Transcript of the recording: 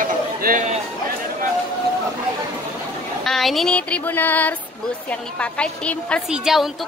Nah, ini nih Tribunners, bus yang dipakai tim Persija untuk